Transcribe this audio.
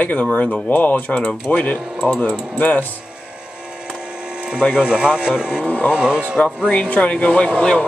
Of them are in the wall trying to avoid it. All the mess. Everybody goes to hot side. Ooh, almost. Ralph Green trying to go away from Leo.